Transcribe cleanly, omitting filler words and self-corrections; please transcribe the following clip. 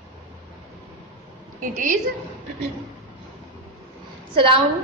It is surrounded.